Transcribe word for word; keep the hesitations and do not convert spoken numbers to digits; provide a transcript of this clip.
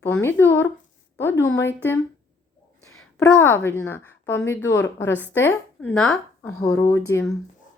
Помідор. Подумайте. Правильно, помідор росте на городі.